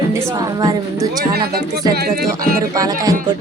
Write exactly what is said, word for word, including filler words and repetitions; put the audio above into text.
స్వామివారి ముందు చాలా భక్తి శ్రద్ధలతో అందరూ పాలకాయలు.